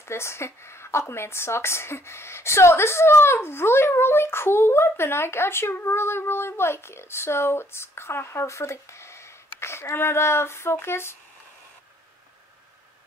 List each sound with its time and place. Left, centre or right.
0.0 s speech: left